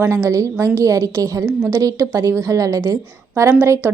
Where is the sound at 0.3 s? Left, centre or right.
Right.